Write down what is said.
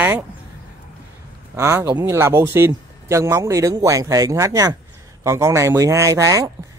Tháng. Đó, cũng như là bô xin, chân móng đi đứng hoàn thiện hết nha. Còn con này 12 tháng.